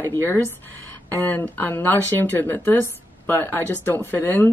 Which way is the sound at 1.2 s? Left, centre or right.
Left.